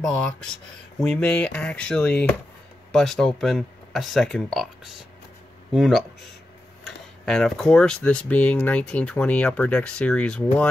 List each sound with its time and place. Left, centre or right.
0.0 s speech: centre
5.7 s speech: centre